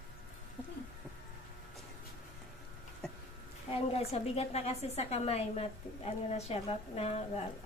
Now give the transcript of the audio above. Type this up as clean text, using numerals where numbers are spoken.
Ayan guys, mabigat na kasi sa kamay. Ano na siya, na,